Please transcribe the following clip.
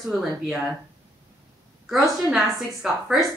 To Olympia. Girls Gymnastics got first